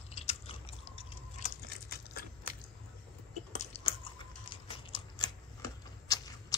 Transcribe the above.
(no speech)